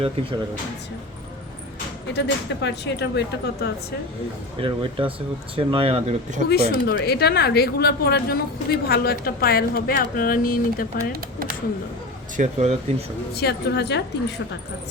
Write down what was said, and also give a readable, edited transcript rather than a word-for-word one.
300 টাকা। আচ্ছা, এটা দেখতে পাচ্ছি, এটার ওয়েটটা কত আছে? এটার ওয়েটটা আছে হচ্ছে 9 আনা 2 রত্তি 7 পয়েন্ট। খুবই সুন্দর। এটা না রেগুলার পরার জন্য খুবই ভালো একটা পায়েল হবে, আপনারা নিয়ে নিতে পারেন, খুব সুন্দর। 76,300। 76,300 টাকা।